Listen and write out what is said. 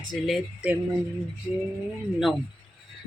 वाजले ते म्हणजे 9.